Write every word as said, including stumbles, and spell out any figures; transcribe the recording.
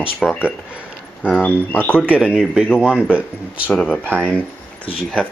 Sprocket. Um, I could get a new bigger one, but it's sort of a pain because you have